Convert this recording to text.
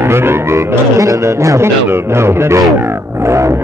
No. No. No. No.